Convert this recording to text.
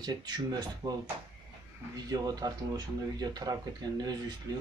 Түшүнбөстүк болуп, видеого тартылып, ошондой видео тарап кеткенин өзүбүз.